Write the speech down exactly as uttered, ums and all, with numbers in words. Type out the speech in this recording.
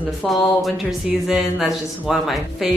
In the fall, winter season, that's just one of my favorite.